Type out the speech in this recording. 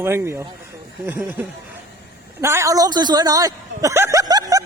แม่งเหนียว นายเอาลงสวยๆหน่อย